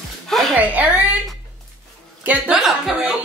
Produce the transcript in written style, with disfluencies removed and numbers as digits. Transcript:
Okay, Erin, get the No, can we open?